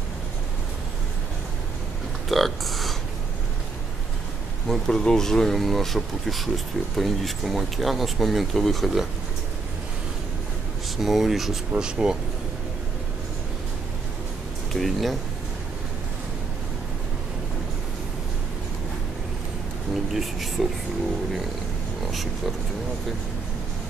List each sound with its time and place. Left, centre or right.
2.2 s speech: centre
4.6 s speech: centre
11.0 s speech: centre
11.7 s speech: centre
14.7 s speech: centre
20.1 s speech: centre